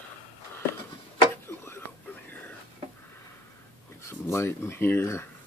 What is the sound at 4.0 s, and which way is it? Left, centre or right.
Speech, left.